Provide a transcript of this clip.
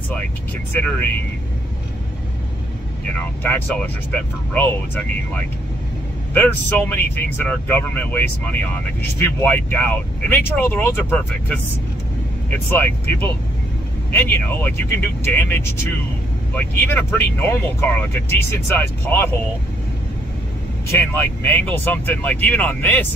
It's like, considering, you know, tax dollars are spent for roads, I mean, like, there's so many things that our government wastes money on that could just be wiped out. And make sure all the roads are perfect, because it's like people, and you know, like, you can do damage to, like, even a pretty normal car, like a decent sized pothole can, like, mangle something. Like, even on this,